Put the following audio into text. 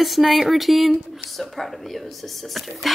This night routine. I'm so proud of you as a sister.